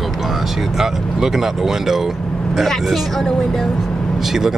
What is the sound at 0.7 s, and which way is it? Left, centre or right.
Speech, centre.